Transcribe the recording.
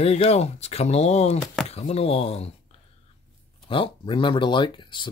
There you go. It's coming along, coming along. Well, remember to like,